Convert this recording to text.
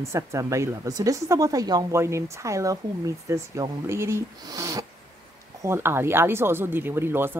September 11th. So this is about a young boy named Tyler who meets this young lady called Ali. Ali's also dealing with the loss.